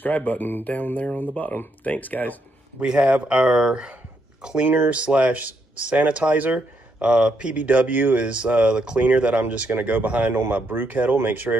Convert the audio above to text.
Subscribe button down there on the bottom. Thanks, guys. We have our cleaner slash sanitizer. PBW is the cleaner that I'm just going to go behind on my brew kettle, make sure